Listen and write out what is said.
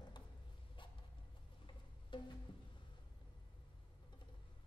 (no speech)